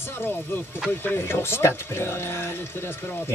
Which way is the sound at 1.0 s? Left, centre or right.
Left.